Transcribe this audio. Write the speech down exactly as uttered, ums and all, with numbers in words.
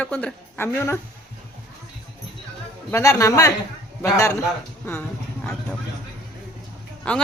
ಕುಂದ್ರ ಅಮ್ಮಿವನು ಬಂದಾರ ನಮ್ಮ ಬಂದಾರ. ಹಾಂ, ಆಯ್ತು. ಅವಂಗ.